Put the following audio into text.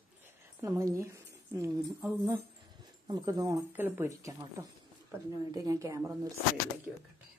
നമ്മളിനി അതൊന്ന് നമുക്കൊന്ന് ഉണക്കൽ പൊരിക്കണം കേട്ടോ. അപ്പം അതിന് വേണ്ടി ഞാൻ ക്യാമറ ഒന്നൊരു സൈഡിലേക്ക് വെക്കട്ടെ.